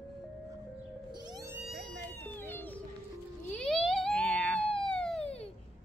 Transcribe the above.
Yeah.